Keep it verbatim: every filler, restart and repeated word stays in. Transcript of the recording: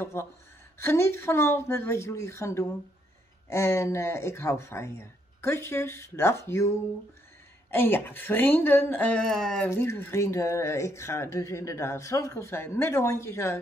Geval, geniet van alles met wat jullie gaan doen. En uh, ik hou van je. Kusjes, love you. En ja, vrienden, uh, lieve vrienden, ik ga dus inderdaad, zoals ik al zei, met de hondjes uit.